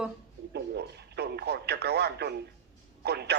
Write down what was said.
ต้นครอบจักรวาล ต้นก้นจ้